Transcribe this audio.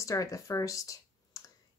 Start the first